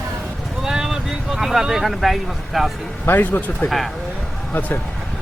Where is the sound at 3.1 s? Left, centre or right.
Left.